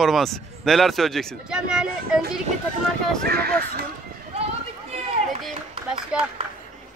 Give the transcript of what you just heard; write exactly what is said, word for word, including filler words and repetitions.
Performans. Neler söyleyeceksin? Hocam yani öncelikle takım arkadaşlarıma borçluyum. Ne diyeyim başka?